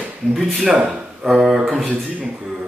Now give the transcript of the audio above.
Mon but final, comme j'ai dit, donc.